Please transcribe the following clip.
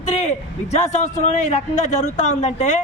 విద్యా సంస్థలోనే ఈ రకంగా జరుగుతూ ఉందంటే.